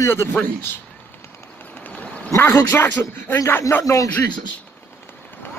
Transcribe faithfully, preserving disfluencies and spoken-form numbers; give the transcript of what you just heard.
Of the praise. Michael Jackson ain't got nothing on Jesus.